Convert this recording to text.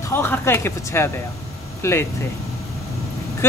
더 가까이 이렇게 붙여야 돼요. 플레이트에.